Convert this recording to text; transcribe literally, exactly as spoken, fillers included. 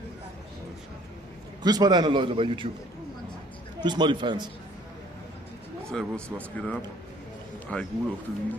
Grüß mal deine Leute bei YouTube. Grüß mal die Fans. Servus, was geht ab? Hi, gut auf der Wiese.